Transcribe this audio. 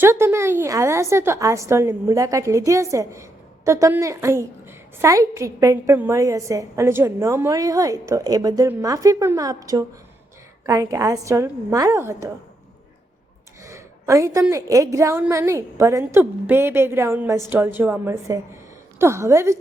જો તમે અહીં આવ્યા હશે તો આ સ્ટોલની મુલાકાત લીધી હશે તો તમને અહીં સારી ટ્રીટમેન્ટ પણ મળી હશે અને જો ન મળી હોય તો એ બદલ માફી પણ આપજો, કારણ કે આ સ્ટોલ મારો હતો. અહીં તમને એક ગ્રાઉન્ડમાં નહીં પરંતુ બે બે ગ્રાઉન્ડમાં સ્ટોલ જોવા મળશે. તો હવે.